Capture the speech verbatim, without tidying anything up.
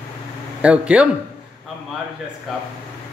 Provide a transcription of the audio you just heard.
É o quê? Amaro G S K.